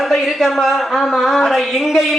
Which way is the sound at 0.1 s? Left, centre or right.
Centre.